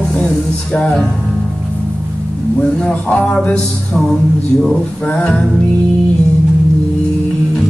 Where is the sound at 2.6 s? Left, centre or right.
Centre.